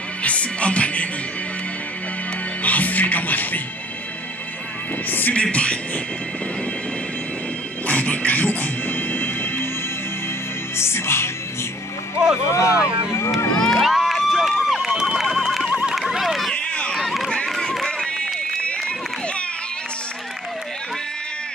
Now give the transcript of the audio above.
Asibambaneni, Afrika mahle, sibe banye, ngoba kaloku sibanye.